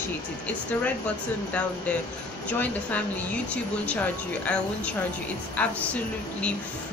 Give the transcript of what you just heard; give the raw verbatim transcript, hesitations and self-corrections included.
It. It's the red button down there. Join the family. YouTube won't charge you. I won't charge you. It's absolutely free.